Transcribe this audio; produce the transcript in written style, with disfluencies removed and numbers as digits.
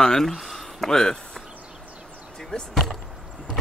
With 2 misses.